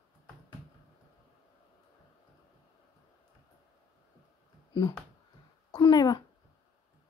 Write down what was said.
Nu. Cum naiba?